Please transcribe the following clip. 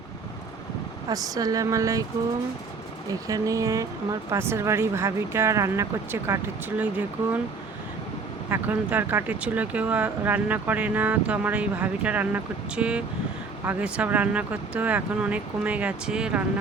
আসসালামু আলাইকুম। এখানে আমার পাশের বাড়ি ভাবিটা রান্না করছে কাঠের চুলোয়। দেখুন, এখন তো আর কাঠের চুলো কেউ রান্না করে না, তো আমার এই ভাবিটা রান্না করছে। আগে সব রান্না করতো, এখন অনেক কমে গেছে রান্না।